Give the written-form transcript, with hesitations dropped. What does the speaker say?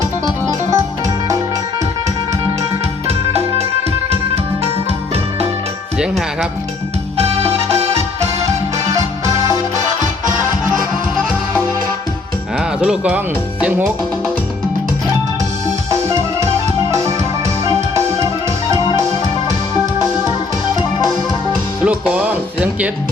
เสียง5ครับ โซโล่กลองเสียง6โซโล่กลองเสียง7